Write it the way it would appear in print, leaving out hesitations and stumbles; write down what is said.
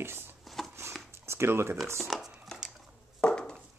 Let's get a look at this.